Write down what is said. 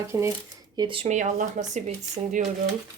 Yetişmeyi Allah nasip etsin diyorum.